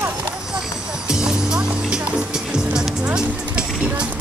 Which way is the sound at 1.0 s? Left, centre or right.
Centre.